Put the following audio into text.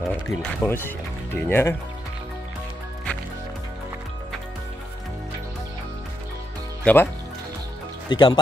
Greenhouse yang gedenya. Berapa? 34.